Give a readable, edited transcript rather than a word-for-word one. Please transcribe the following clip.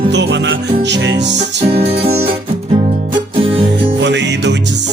Честь. Вони йдуть.